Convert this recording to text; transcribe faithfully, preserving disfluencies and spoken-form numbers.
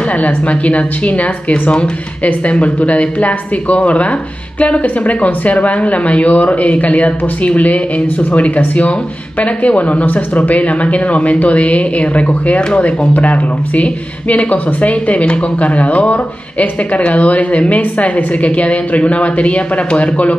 A las máquinas chinas, que son esta envoltura de plástico, ¿verdad? Claro que siempre conservan la mayor eh, calidad posible en su fabricación para que, bueno, no se estropee la máquina al momento de eh, recogerlo, de comprarlo, ¿sí? Viene con su aceite, viene con cargador. Este cargador es de mesa, es decir, que aquí adentro hay una batería para poder colocar.